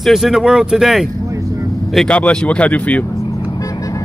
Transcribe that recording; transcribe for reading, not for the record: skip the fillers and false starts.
In the world today. Hey, God bless you. What can I do for you?